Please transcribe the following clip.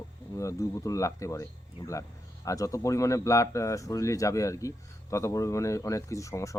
2 বোতল লাগতে পারে ব্লাড। আর যত পরিমাণে ব্লাড শরীরে যাবে আর কি, তত পরিমাণে অনেক কিছু সমস্যা।